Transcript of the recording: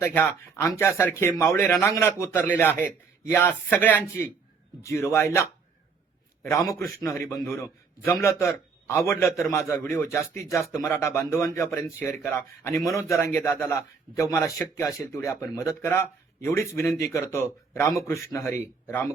घ्या. आमच्यासारखे मावळे रणांगणात उतरलेले आहेत या सगळ्यांची जिरवायला. रामकृष्ण हरिबंधूनो, जमलं तर, आवडलं तर माझा व्हिडिओ जास्तीत जास्त मराठा बांधवांच्यापर्यंत शेअर करा आणि मनोज जरांगे दादाला जेव्हा मला शक्य असेल तेवढी आपण मदत करा, एवढीच विनंती करतो. रामकृष्ण हरी राम.